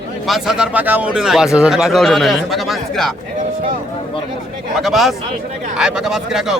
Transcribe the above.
5000 পাকা ওঠে নাই। 5000 পাকা ওঠে নাই, না? পাকা পাঁচ কিরা, পাকা পাঁচ, আয় পাকা পাঁচ কিরা কাও।